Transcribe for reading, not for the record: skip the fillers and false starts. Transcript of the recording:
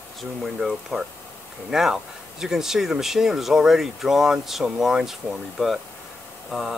Zoom window part. Okay, now, as you can see, the machine has already drawn some lines for me, but